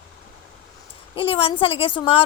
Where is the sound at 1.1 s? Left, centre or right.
Left.